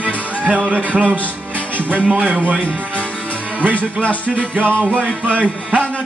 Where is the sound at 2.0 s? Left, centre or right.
Right.